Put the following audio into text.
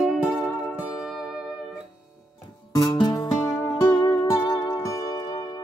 (no speech)